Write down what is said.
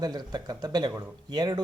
ಇರ್ತಕ್ಕಂಥ ಬೆಲೆಗಳು 2.